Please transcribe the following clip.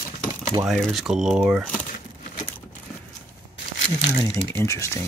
Wires galore. If I have anything interesting.